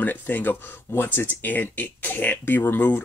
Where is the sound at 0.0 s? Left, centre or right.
Left.